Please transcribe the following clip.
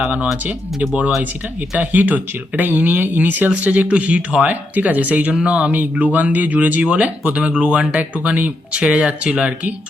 লাগানো আছে, যে বড় আইসিটা, এটা হিট হচ্ছিল। এটা ইনিশিয়াল স্টেজে একটু হিট হয়, ঠিক আছে, সেই জন্য আমি গ্লুগান দিয়ে জুড়েছি বলে প্রথমে গ্লুগানটা একটুখানি ছেড়ে যাচ্ছিল আর কি।